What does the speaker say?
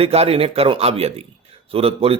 અધિકારીને કરવામાં આવી હતી. સુરત પોલીસ.